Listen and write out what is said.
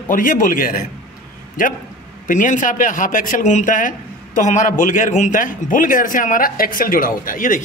और ये bull gear है। जब पिनियन शाफ्ट या हाफ एक्सल घूमता है तो हमारा बुल गियर घूमता है, बुल गियर से हमारा एक्सल जुड़ा होता है। ये देखिए।